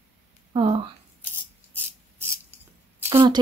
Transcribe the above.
Oh, gonna